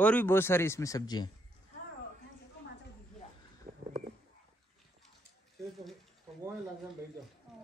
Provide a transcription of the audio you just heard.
और भी बहुत सारी इसमें सब्जी हैं।